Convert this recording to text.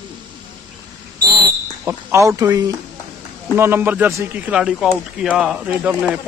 और आउट हुई। 9 number Jersey की खिलाड़ी को आउट किया रेडर ने।